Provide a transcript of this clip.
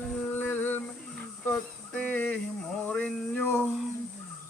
തൊട്ടി മുറിഞ്ഞു.